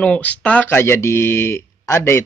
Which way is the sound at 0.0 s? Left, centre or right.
Left.